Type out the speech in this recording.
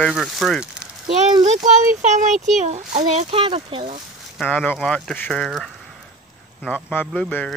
Favorite fruit. Yeah, and look what we found right here, a little caterpillar. And I don't like to share. Not my blueberry.